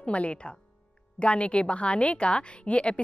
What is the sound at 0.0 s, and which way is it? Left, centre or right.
A woman's voice, left.